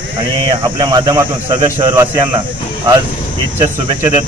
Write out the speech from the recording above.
आणि आपल्या माध्यमातून सगळ्या शहरवासियांना आज ईदच्या शुभेच्छा देतो.